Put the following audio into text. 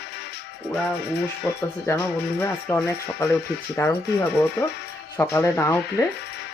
পুরা উস করতেছে জানো বন্ধুরা। আজকে অনেক সকালে উঠেছি, কারণ কি হয় বলতো, সকালে না উঠলে